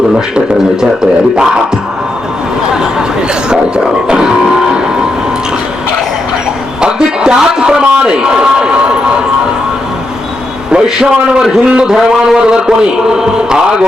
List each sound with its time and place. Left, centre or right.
4.1 s music: centre
6.8 s a sound: centre
10.7 s a man's voice: centre